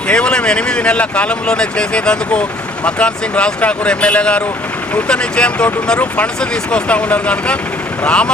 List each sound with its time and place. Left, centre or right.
0.1 s speech: centre